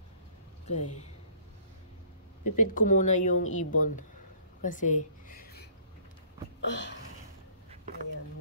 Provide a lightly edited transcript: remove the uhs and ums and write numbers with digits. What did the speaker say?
Okay. Pipid ko muna yung ibon. Kasi, ayan.